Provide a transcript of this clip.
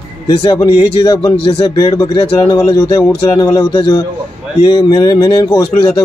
जैसे अपन यही चीज़ अपन जैसे भेड़ बकरियां चराने वाले जो होते हैं, ऊँट चराने वाले होते हैं, जो ये मैंने इनको हॉस्पिटल जाता।